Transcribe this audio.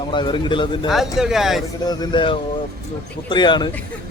നമ്മുടെ വെറുങ്കിടിലത്തിന്റെ പുത്രിയാണ്.